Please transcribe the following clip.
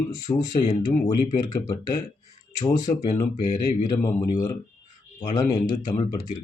சூசை என்றும் ஒலிபெயர்க்கப்பட்ட ஜோசப் என்னும் பெயரை வீரமாமுனிவர் வளன் என்று தமிழ்.